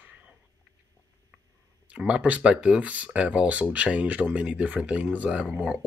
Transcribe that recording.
My perspectives have also changed on many different things. I have a more